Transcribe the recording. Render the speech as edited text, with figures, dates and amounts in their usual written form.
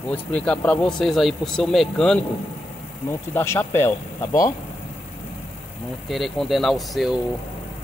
Vou explicar pra vocês aí, pro seu mecânico não te dar chapéu, tá bom? Não querer condenar o seu.